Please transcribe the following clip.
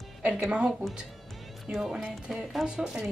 El que más os guste. Yo en este caso elegí.